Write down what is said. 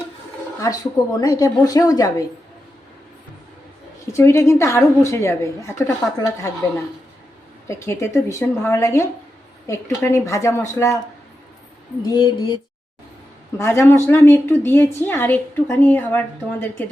আর শুকোবো না, এটা বসেও যাবে। খিচুড়িটা কিন্তু আরও বসে যাবে, এতটা পাতলা থাকবে না। এটা খেতে তো ভীষণ ভালো লাগে। একটুখানি ভাজা মশলা দিয়ে দিয়ে, ভাজা মশলা আমি একটু দিয়েছি, আর একটুখানি আবার তোমাদেরকে।